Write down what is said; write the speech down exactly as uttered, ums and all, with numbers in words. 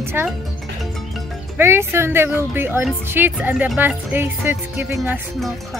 Very soon they will be on streets and their birthday suits giving us more.